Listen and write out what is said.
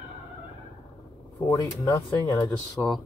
40, nothing, and I just saw